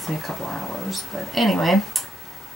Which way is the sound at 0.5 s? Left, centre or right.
Centre.